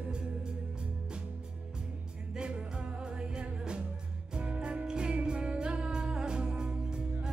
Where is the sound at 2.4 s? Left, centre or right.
Right.